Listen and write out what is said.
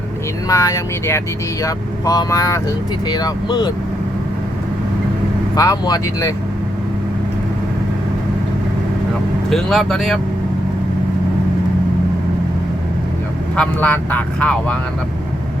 หินมายังมีแดดดีๆอยู่ครับ พอมาถึงที่เทแล้วมืด ฟ้ามัวดินเลย ครับถึงแล้วตอนนี้ครับ ทำลานตากข้าวว่างั้นครับ